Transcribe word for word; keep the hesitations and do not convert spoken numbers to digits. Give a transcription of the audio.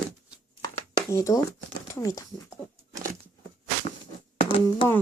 얘도 통에 담고 한번.